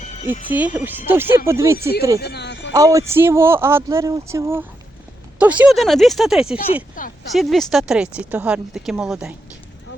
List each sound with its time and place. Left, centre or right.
0.0 s music: left
0.5 s speech: centre
2.2 s a sound: left
2.7 s speech: centre